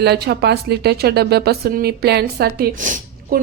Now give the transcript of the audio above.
5 लिटरच्या डब्यापासून मी प्लॅन्टसाठी.